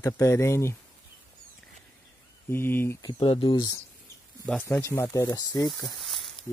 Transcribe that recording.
Perene e que produz bastante matéria seca.